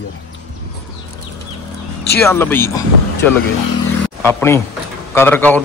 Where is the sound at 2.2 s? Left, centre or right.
Centre.